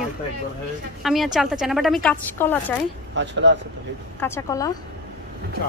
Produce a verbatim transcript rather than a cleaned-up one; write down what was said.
আমি আর চালতা চাই না, বাট আমি কাঁচকলা চাই। কাঁচকলা আছে তো, কাঁচা কলা।